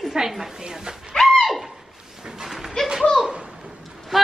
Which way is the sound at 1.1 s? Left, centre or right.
Centre.